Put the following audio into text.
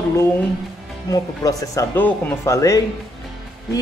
Uma para o processador, como eu falei. E